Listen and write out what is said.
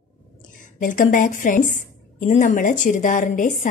Welcome back friends. ഇന്ന് നമ്മൾ ചുരിദാറിന്റെ